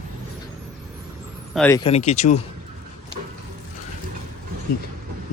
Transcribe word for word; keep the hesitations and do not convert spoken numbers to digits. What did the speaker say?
আর এখানে কিছু।